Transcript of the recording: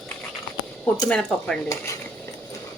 పొట్టు మినపప్పు అండి.